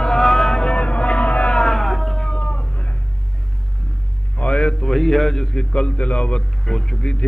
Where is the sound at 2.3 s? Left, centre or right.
Left.